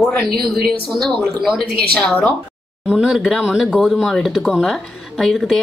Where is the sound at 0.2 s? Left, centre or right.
Centre.